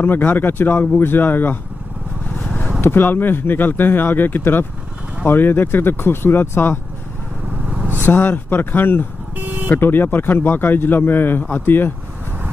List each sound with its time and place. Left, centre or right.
0.0 s speech: left
2.8 s speech: left
7.7 s vehicle: centre
8.0 s speech: left
9.4 s vehicle: right
9.7 s speech: left